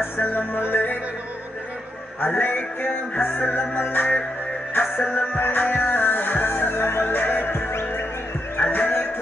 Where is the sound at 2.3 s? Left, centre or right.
Left.